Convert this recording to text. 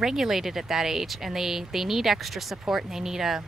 Regulated at that age, and they need extra support and they need a